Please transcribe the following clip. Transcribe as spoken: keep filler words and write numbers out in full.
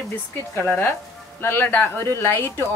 Biscuit colour, നല്ല ഒരു light.